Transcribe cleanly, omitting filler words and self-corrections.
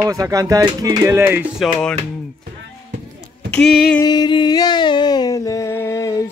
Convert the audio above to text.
Vamos a cantar el Kyrie eleison. Kyrie eleison.